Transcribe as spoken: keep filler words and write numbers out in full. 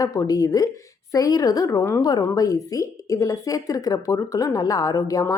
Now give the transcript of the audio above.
பொடி இது. செய்கிறதும் ரொம்ப ரொம்ப ஈஸி. இதில் சேர்த்துருக்கிற பொருட்களும் நல்லா ஆரோக்கியமான.